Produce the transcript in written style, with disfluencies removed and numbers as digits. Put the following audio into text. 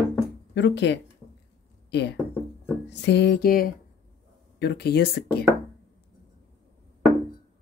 요렇게 예, 3개, 요렇게 6개.